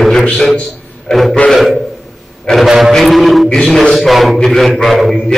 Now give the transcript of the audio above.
Attractions and product, and about bringing business from different part of India.